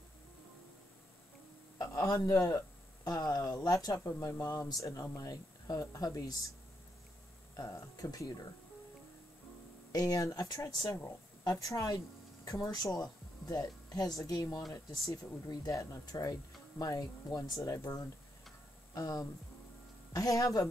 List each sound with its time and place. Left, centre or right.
1.8 s a sound: left
2.3 s speech: left
7.5 s speech: left
9.9 s speech: left
10.7 s speech: left
11.4 s speech: left
18.9 s speech: left